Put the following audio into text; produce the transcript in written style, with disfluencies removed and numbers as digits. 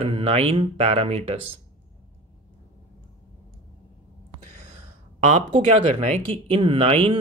9 parameters. आपको क्या करना है कि इन 9